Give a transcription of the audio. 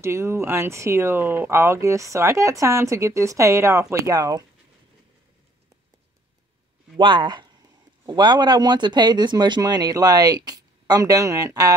Due until August, so I got time to get this paid off. But y'all, why? Why would I want to pay this much money? Like, I'm done.